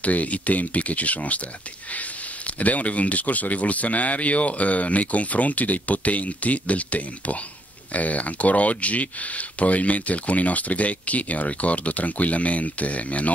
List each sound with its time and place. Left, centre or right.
0.0 s speech: left